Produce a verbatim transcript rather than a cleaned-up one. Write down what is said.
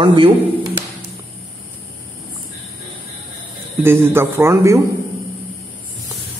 Front view. This is the front view.